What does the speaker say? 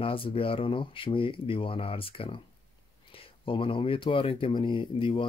نز بیارن و شمے دیوان ءَ عرض کناں۔ و من امیتواریں کہ منی دیوان۔